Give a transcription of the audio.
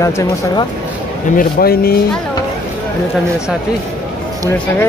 चाहिँ मसँग मेरो बहिनी अनि यता मेरो साथी, उनीहरूसँगै।